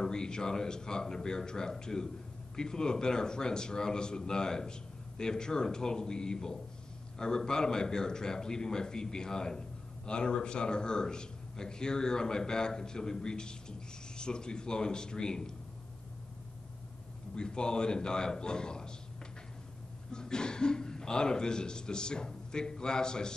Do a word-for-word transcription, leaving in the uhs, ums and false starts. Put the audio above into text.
Reach, Anna is caught in a bear trap too. People who have been our friends surround us with knives. They have turned totally evil. I rip out of my bear trap, leaving my feet behind. Anna rips out of hers. I carry her on my back until we reach a swiftly flowing stream. We fall in and die of blood loss. Anna visits. The sick, thick glass I